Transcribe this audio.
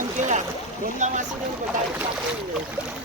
कोणला मासे.